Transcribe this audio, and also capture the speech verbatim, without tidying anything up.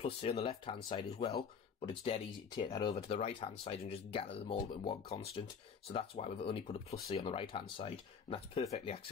Plus c on the left hand side as well, but it's dead easy to take that over to the right hand side and just gather them all in one constant. So that's why we've only put a plus c on the right hand side, and that's perfectly acceptable.